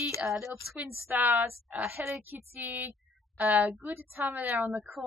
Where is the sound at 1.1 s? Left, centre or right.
Right.